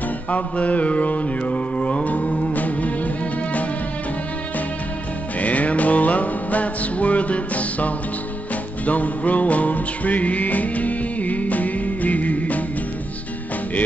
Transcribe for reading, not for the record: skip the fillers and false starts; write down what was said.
Out there on your own. And love that's worth its salt don't grow on trees.